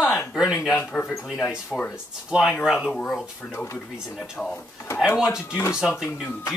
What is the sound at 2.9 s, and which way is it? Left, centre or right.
Speech, centre.